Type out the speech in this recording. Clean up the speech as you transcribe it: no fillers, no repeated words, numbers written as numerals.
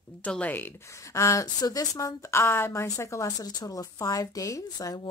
delayed. So this month, my cycle lasted a total of 5 days. I